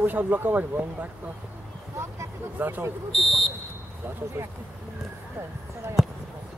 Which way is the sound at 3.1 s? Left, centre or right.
Centre.